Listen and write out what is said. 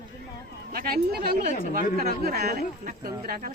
నాకు అన్ని రంగులు వచ్చి ఒక్క రంగు రాలే. నాకు 9 రకాల.